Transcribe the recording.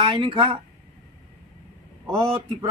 Ain wngkha o Tripura.